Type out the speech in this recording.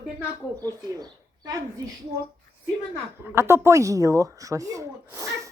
Одинаково посіяла. Там зійшло, семена А то поїло щось. І от, а.